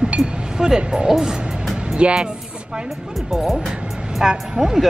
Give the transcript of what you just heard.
Footed bowls. Yes. So if you can find a footed bowl at HomeGoods.